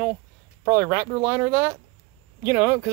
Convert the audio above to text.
Probably Raptor liner that, you know, because